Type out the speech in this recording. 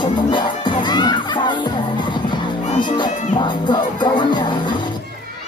조금 더 커지는 fire. 관심을 먹고 going up.